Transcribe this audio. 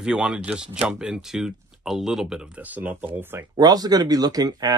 If you want to just jump into a little bit of this and not the whole thing. We're also going to be looking at